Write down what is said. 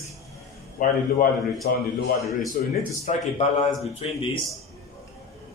While the lower the return, the lower the risk. So you need to strike a balance between these.